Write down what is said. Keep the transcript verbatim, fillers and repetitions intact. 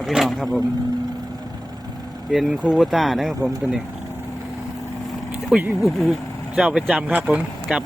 พี่น้องครับผม เป็นคูโบต้านะครับผมตัวนี้ อุ้ยอุ๊ยอุ๊ยเจ้าประจำครับผมกับ